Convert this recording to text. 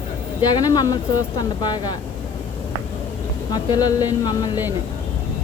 జగనే మమ్మల్ని చూస్తుండ బాగా, మా పిల్లలు లేని మమ్మల్ని లేని.